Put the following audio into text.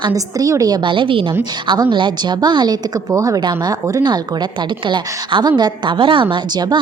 அந்த ஸ்திரீயுடைய பலவீனம் அவங்கள ஜெப ஆலயத்துக்கு போக விடாமல் ஒரு நாள் கூட தடுக்கலை. அவங்க தவறாமல் ஜெப